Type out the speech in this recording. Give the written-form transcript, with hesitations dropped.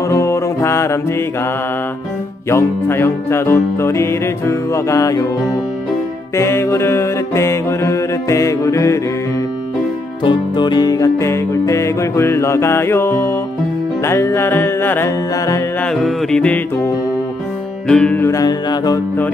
로롱 다람쥐가 영차 영차 도토리를 주워가요. 떼구르르 떼구르르 떼구르르 도토리가 떼굴떼굴 굴러가요. 랄라랄라랄라랄라 우리들도 룰루랄라 도토리.